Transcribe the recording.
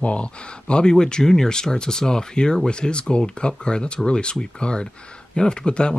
Wall. Bobby Witt Jr. starts us off here with his Gold Cup card. That's a really sweet card. You're going to have to put that one.